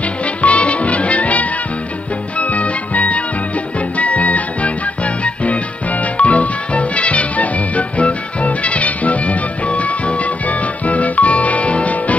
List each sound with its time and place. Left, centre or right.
0.4 s music: left